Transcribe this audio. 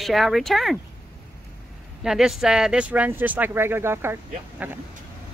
Shall return. Now this runs just like a regular golf cart? Yeah. Okay.